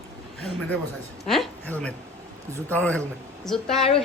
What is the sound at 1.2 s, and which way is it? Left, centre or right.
A woman's voice, centre.